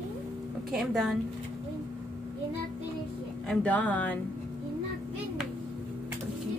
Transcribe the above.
Okay, I'm done. You're not finished yet. I'm done. You're not finished. Okay.